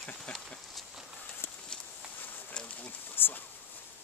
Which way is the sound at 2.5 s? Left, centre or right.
Left.